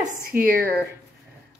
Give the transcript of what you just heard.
Here.